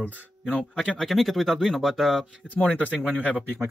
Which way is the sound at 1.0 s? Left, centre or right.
Centre.